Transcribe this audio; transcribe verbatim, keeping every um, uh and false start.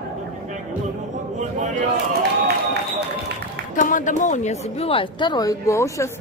Команда «Молния» забивает второй гол. Сейчас.